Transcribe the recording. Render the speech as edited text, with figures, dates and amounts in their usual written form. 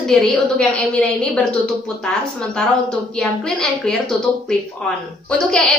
Sendiri untuk yang Emina ini bertutup putar, sementara untuk yang Clean and Clear tutup clip on. Untuk yang